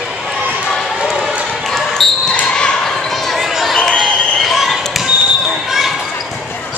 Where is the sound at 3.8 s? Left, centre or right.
Centre.